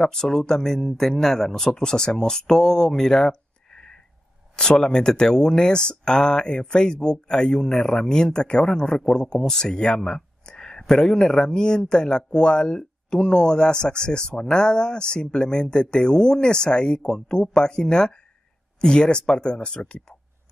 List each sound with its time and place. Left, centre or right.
0.0 s speech: centre